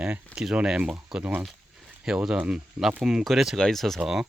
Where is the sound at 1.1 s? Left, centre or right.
Centre.